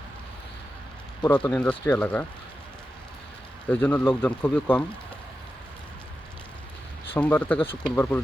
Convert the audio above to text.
পুরাতন ইন্ডাস্ট্রি এলাকা, এই জন্য লোকজন খুবই কম। সোমবার থেকে শুক্রবার।